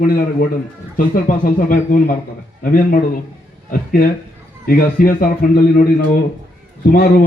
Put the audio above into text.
ಕೊಂಡಿದ್ದಾರೆ ಗೋಲ್ಡನ್. ಸ್ವಲ್ಪ ಸ್ವಲ್ಪ ಸ್ವಲ್ಪ ಸ್ವಲ್ಪ ಎತ್ಕೊಂಡು ಮಾರ್ತಾರೆ. ನಾವೇನು ಮಾಡೋದು? ಅದಕ್ಕೆ ಈಗ CSR ಫಂಡಲ್ಲಿ ನೋಡಿ, ನಾವು ಸುಮಾರು.